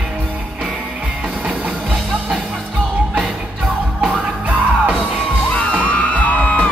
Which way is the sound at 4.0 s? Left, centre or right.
Right.